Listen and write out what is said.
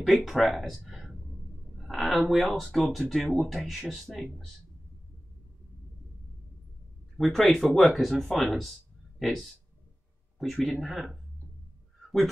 Big prayers, and we ask God to do audacious things. We prayed for workers and finance, which we didn't have. We